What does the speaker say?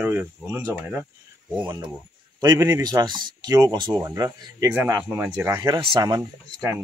हुनुहुन्छ भनेर हो भन्नुभयो। तैपनि विश्वास के हो कसो हो भनेर एकजना आफ्नो मान्छे राखेर सामान स्ट्यान्ड।